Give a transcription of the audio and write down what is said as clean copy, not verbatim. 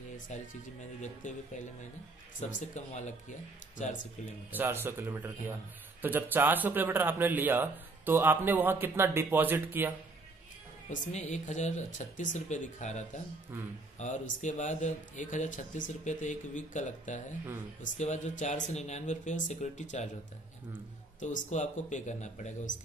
ये सारी चीज़ें मैंने देखते हुए पहले मैंने सबसे कम वाला किया, 400 किलोमीटर। 400 किलोमीटर किया। तो जब 400 किलोमीटर आपने लिया तो आपने वहां कितना डिपॉजिट किया? उसमें 1036 रुपये दिखा रहा था। और उसके बाद 1036 रुपये तो एक वीक का लगता है। उसके बाद जो 499 रुपये सिक्योरिटी चार्ज होता है, तो उसको आपको पे करना पड़ेगा उसके।